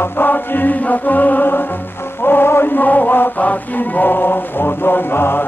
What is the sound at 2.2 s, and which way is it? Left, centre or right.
Mantra, left.